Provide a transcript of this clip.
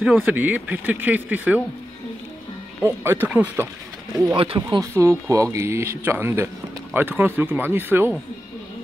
3on3 배틀 케이스도 있어요. 아이테크로스다. 오, 아이테크로스 구하기 쉽지 않은데 아이테크로스 여기 많이 있어요.